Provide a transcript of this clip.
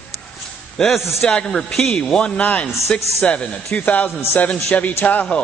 This is stock number P1967, a 2007 Chevy Tahoe.